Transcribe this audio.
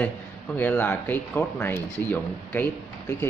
Có nghĩa là cái code này sử dụng cái.